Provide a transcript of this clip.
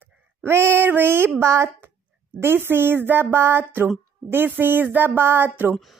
where we bath. This is the bathroom. This is the bathroom.